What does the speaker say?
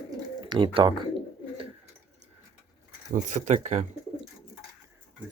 І так. Оце таке.